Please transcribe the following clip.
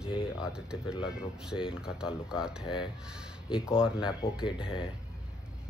Aditya Birla group से इनका ताल्लुकात है। एक और नेपो किड है।